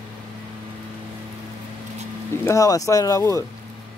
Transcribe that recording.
You know how excited I was?